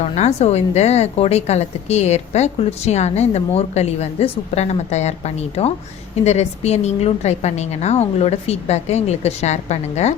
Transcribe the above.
So இந்த கோடை காலத்துக்கு ஏற்ப குளிர்ச்சியான இந்த மோர்களி வந்து சூப்பராக நம்ம தயார் பண்ணிட்டோம். இந்த ரெசிபியை நீங்களும் ட்ரை பண்ணிங்கன்னா உங்களோட ஃபீட்பேக்கை எங்களுக்கு ஷேர் பண்ணுங்கள்.